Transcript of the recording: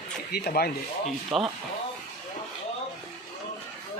Kita ba? Hindi. Kita.